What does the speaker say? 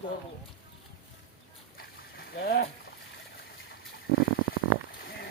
ধরবো।